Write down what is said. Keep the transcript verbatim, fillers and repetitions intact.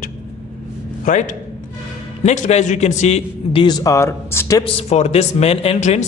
Right? Next guys, you can see these are steps for this main entrance.